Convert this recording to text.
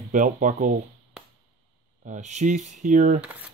Belt buckle sheath here.